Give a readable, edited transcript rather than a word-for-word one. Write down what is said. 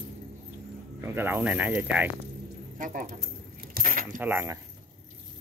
Con cái lẩu này nãy giờ chạy 6 con 5-6 lần rồi.